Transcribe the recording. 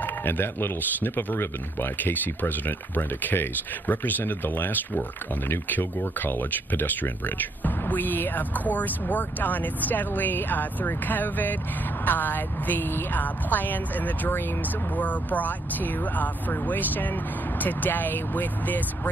And that little snip of a ribbon by KC President Brenda Kays represented the last work on the new Kilgore College pedestrian bridge. We, of course, worked on it steadily through COVID. The plans and the dreams were brought to fruition today with this.